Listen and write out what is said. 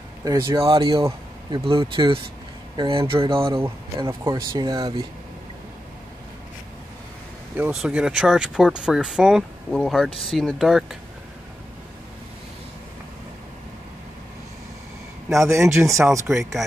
There's your audio, your Bluetooth, your Android Auto, and of course your Navi. You also get a charge port for your phone. A little hard to see in the dark. Now the engine sounds great, guys.